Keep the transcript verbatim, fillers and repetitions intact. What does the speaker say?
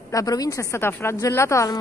La provincia è stata flagellata dal